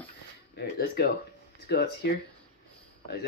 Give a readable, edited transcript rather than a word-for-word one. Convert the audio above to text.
Alright, let's go. Let's go out here.